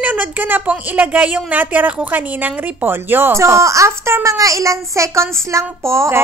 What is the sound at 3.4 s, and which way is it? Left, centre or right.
Speech, right.